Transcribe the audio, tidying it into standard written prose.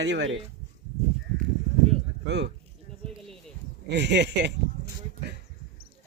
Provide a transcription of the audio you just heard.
பாரு. ஓ.